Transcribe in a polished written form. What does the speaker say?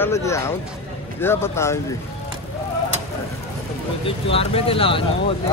Alo je, aun dia patang ji.